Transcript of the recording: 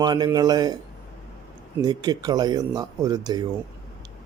അപമാനങ്ങളെ നീക്കിക്കളയുന്ന ഒരു ദൈവവും.